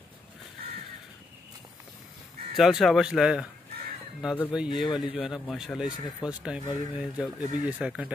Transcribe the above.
चल शाबाश लाया। नादर भाई ये वाली जो है ना माशाल्लाह इसने फर्स्ट टाइमर में जब अभी ये सेकंड।